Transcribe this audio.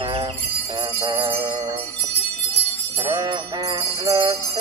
(no speech)